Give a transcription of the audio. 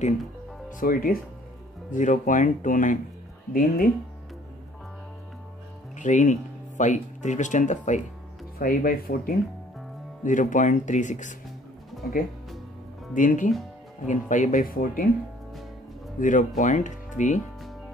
So it is 0.29. దీనిది rainy 5, 3 plus 10 ఎంత 5, 5 by 14 0.36. Okay, దీనికి again 5 by 14 0.3.